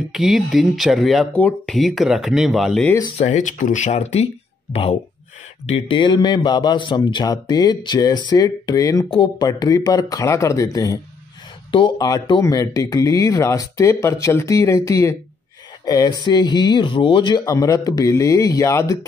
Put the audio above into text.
की दिनचर्या को ठीक रखने वाले सहज पुरुषार्थी भाव। डिटेल में बाबा समझाते, जैसे ट्रेन को पटरी पर खड़ा कर देते हैं तो ऑटोमेटिकली रास्ते पर चलती रहती है, ऐसे ही रोज अमृत बेले याद।